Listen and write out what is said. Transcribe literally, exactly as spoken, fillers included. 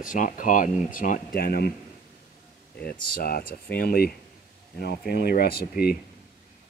It's not cotton, it's not denim. It's, uh, it's a family, you know, family recipe.